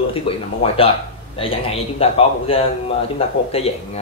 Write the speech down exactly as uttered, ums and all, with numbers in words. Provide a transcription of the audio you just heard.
Thiết bị nằm ở ngoài trời. Để chẳng hạn như chúng ta có một cái chúng ta có một cái dạng.